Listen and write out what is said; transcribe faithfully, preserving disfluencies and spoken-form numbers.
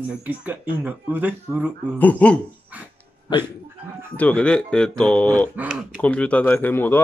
の機械の腕振るう。はい。というわけで、えっ、と、コンピューター再生モードは。